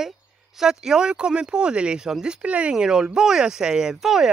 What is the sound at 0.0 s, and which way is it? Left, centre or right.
Speech, centre.